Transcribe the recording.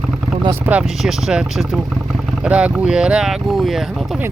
Można sprawdzić jeszcze, czy tu reaguje, reaguje. No to więc.